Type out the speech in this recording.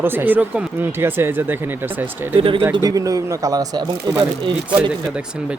এরকম, ঠিক আছে। এই যে দেখেন এটার সাইজটা, এটার কিন্তু বিভিন্ন বিভিন্ন কালার আছে এবং মানে বিগ সাইজ একটা দেখছেন ভাই।